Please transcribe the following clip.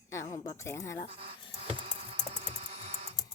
ผมปรับแสงให้แล้ว